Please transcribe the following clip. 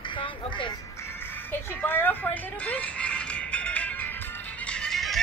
Phone, okay. Can she borrow for a little bit?